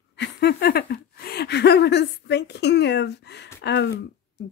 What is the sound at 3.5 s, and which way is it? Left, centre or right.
Speech, left.